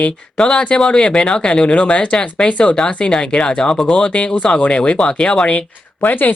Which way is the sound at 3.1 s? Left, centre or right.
Left.